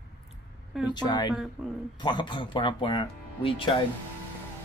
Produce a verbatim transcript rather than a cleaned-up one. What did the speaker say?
We tried. We tried.